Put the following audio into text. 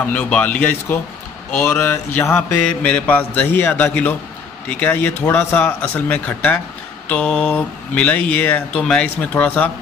हमने उबाल लिया इसको। और यहाँ पे मेरे पास दही है आधा किलो, ठीक है। ये थोड़ा सा असल में खट्टा है तो मिला ही ये है, तो मैं इसमें थोड़ा सा।